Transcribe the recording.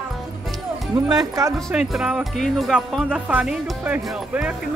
No Mercado Central aqui, no Galpão da Farinha e do Feijão. Vem aqui no